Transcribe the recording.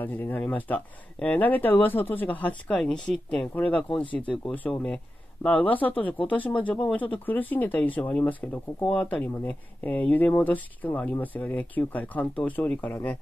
じになりました。投げた上沢投手が8回2失点。これが今シーズン5勝目。まあ、上沢投手、今年も序盤はちょっと苦しんでた印象はありますけど、ここあたりもね、茹で戻し期間がありますよね。9回完投勝利からね。